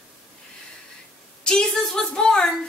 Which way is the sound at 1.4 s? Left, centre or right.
Centre.